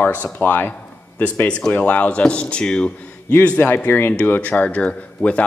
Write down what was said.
Power supply. This basically allows us to use the Hyperion DuoCharger without